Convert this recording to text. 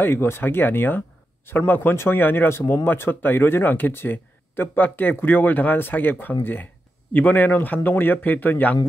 이거 사기 아니야? 설마 권총이 아니라서 못 맞췄다 이러지는 않겠지. 뜻밖의 굴욕을 당한 사객 황제. 이번에는 환동훈 옆에 있던 양구.